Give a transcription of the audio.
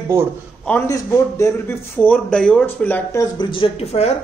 Board. On this board there will be 4 diodes will act as bridge rectifier.